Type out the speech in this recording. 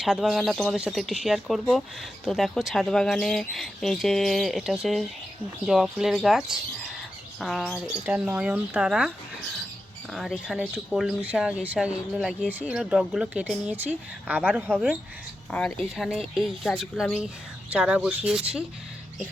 ছাদ বাগানটা তোমাদের সাথে একটু শেয়ার করব। তো দেখো ছাদ বাগানে এই যে এটা হচ্ছে জবা ফুলের গাছ, আর এটা নয়নতারা, আর এখানে একটু কলমি শাক, এই শাক এগুলো লাগিয়েছি। এগুলো ডগগুলো কেটে নিয়েছি, আবারও হবে। আর এখানে এই গাছগুলো আমি চারা বসিয়েছি।